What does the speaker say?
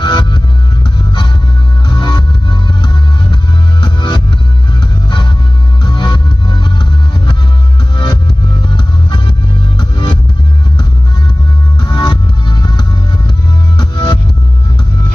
(no speech)